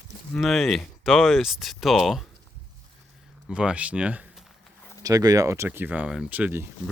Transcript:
No i to jest to właśnie, czego ja oczekiwałem, czyli